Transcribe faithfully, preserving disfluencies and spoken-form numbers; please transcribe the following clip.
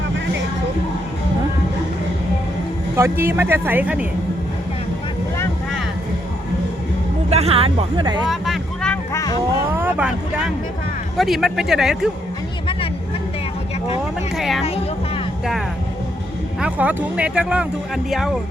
ขอจีมาจะใส่ค่ะนี่ จากบ้านกุลังค่ะ มุกดาหารบอกเฮือไหน บ่บ้านกุลังค่ะ อ๋อบ้านกุดัง ค่ะ ก็ดีมันเป็นจะไหนคือ อันนี้มันนั่นมันแตกออกจาก อ๋อมันแข็ง อยู่ค่ะ จ้าเอาขอถุงในจักร่องถุงอันเดียว